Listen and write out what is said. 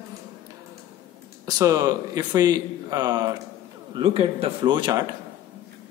So if we look at the flow chart,